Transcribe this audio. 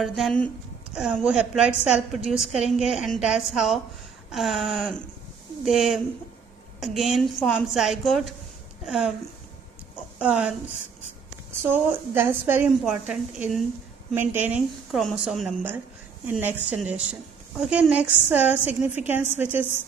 Then वो haploid cell produce करेंगे and that's how they again form zygote. So that's very important in maintaining chromosome number in next generation. Okay, next significance which is